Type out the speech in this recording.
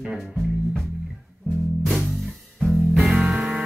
(no speech)